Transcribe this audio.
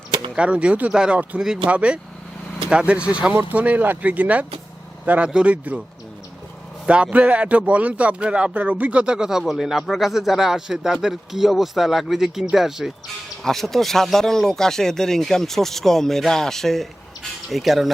কারণ যেহেতু তারা অর্থনৈতিকভাবে তাদের সে সামর্থ্য নেই লাকড়ি কেনার, তারা দরিদ্র। তা আপনারা একটু বলেন তো, আপনার আপনার অভিজ্ঞতার কথা বলেন, আপনার কাছে যারা আসে তাদের কি অবস্থা, লাকড়ি যে কিনতে আসে? আসে তো সাধারণ লোক আসে, এদের ইনকাম সোর্স কম, এরা আসে এই কারণে।